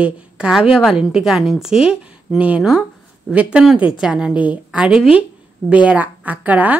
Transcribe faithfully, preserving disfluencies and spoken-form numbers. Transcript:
కావ్య వాళ్ళ ఇంటికా నుంచి నేను విత్తనం తెచ్చానండి, అడవి బేర. అక్కడ.